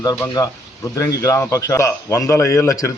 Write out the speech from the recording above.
సందర్భంగా రుద్రంగి గ్రామ పక్ష వందల ఏళ్ల చరిత్ర.